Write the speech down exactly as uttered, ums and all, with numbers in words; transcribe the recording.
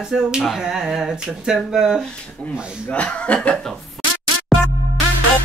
So we had September. Oh my god. What the f?